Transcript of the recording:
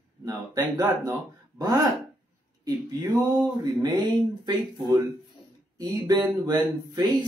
Now, thank God, no? But if you remain faithful even when faced